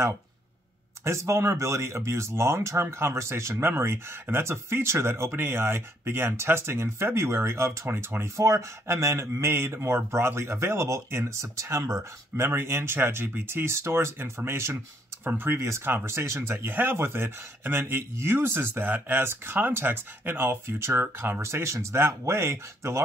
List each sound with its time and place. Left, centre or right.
1.0 s speech: right
15.5 s speech: right